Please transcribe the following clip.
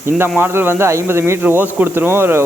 இந்த மாடல் வந்து 50 metre hose கொடுத்துருவோம். ஒரு